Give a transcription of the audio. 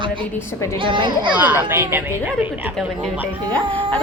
നമ്മുടെ വീഡിയോ ഇഷ്ടപ്പെട്ടിട്ടുണ്ടെങ്കിൽ ലൈക്ക് ചെയ്തേക്കുക, ഒരു കുട്ടി കമൻറ്റ് ഇട്ടേക്കുക.